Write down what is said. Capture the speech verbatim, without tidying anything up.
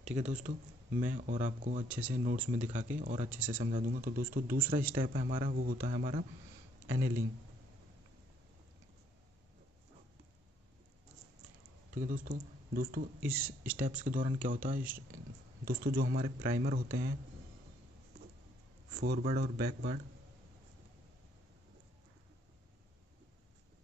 ठीक है दोस्तों, मैं और आपको अच्छे से नोट्स में दिखा के और अच्छे से समझा दूंगा। तो दोस्तों दूसरा स्टेप है हमारा, वो होता है हमारा एनीलिंग। ठीक है दोस्तों, दोस्तों इस स्टेप्स के दौरान क्या होता है दोस्तों, जो हमारे प्राइमर होते हैं फॉरवर्ड और बैकवर्ड।